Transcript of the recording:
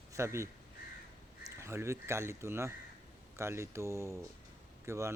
Sabi, hoilebi kali tu na, kali tu kiba.